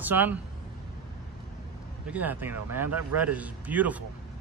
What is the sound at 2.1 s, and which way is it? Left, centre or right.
A man's voice, centre.